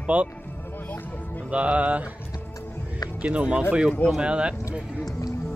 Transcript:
Fotball. Men det er ikke noe man får gjort noe med det.